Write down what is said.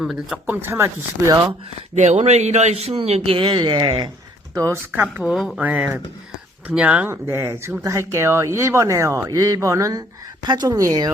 분들 조금 참아주시고요. 네, 오늘 1월 16일, 예, 또 스카프, 예, 분양, 네, 지금부터 할게요. 1번에요. 1번은 파종이에요.